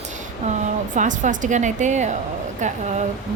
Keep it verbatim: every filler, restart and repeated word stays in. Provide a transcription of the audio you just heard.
Fast ఫాస్ట్గానైతే.